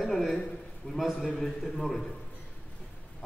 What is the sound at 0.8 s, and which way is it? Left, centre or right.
Speech, left.